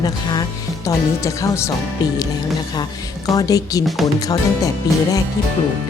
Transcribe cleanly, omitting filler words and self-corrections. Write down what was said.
นะคะ ตอนนี้จะเข้า 2 ปีแล้วนะคะ ก็ได้กินผลเขาตั้งแต่ปีแรกที่ปลูก